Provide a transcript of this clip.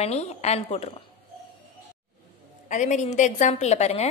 பண்ணி அண்ட் போட்டிருக்கோம். அதே மாதிரி இந்த எக்ஸாம்பிளில் பாருங்கள்.